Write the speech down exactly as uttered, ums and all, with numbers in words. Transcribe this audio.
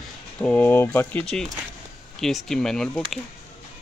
तो बाकी जी ये इसकी मैनुअल बुक है।